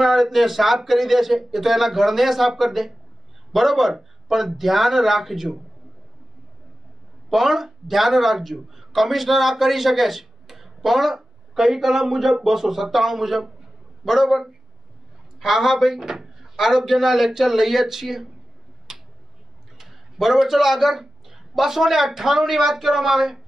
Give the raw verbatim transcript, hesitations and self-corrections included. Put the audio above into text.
ઇમારતને સાફ કરી દે છે, એ તો એના ઘરને સાફ કરી દે, બરોબર? પણ ધ્યાન રાખજો, પણ ધ્યાન રાખજો, કમિશનર આ કરી શકે છે, પણ કઈ કલમ મુજબ? બસો સત્તાણું મુજબ, બરોબર? હા હા ભાઈ, આરોગ્યના લેક્ચર લઈએ જ છીએ, બરોબર? ચલો આગળ, બસો ને અઠ્ઠાણું ની વાત કરવામાં આવે.